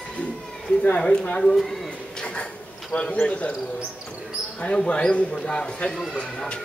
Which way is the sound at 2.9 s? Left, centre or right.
Left.